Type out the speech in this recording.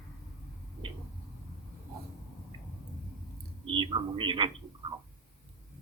อีมันบ่มีในสูตรเนาะ